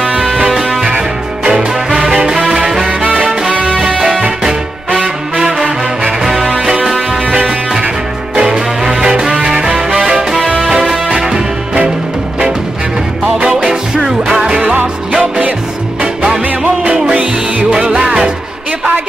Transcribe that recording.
Although it's true I've lost your kiss, the memory will last. If I